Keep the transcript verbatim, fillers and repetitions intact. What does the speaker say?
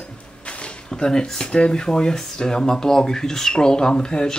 Then it's day before yesterday on my blog. If you just scroll down the page.